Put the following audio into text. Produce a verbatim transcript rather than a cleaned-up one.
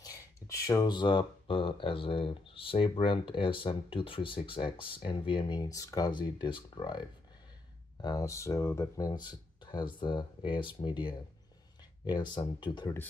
It shows up uh, as a Sabrent S M two three six X N V M E SCSI disk drive. Uh, so that means it has the A S Media A S M two thirty-six.